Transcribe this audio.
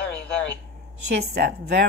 Very, very. She said very.